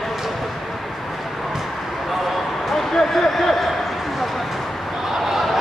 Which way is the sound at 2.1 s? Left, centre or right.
Centre.